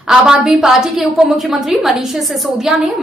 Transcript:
आम आदमी पार्टी के उप मुख्यमंत्री मनीष सिसोदिया ने।